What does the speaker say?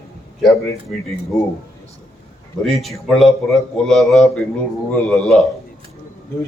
Cabinet meeting ಬರೀ Chikkaballapur, Kolar, Bengaluru rural ಅಲ್ಲ.